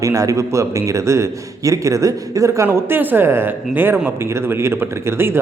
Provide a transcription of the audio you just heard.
அப்படின்னு அறிவிப்பு அப்படிங்கிறது இருக்கிறது. இதற்கான உத்தேச நேரம் அப்படிங்கிறது வெளியிடப்பட்டிருக்கிறது. இது.